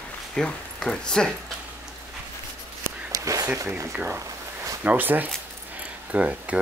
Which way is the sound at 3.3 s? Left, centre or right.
Right.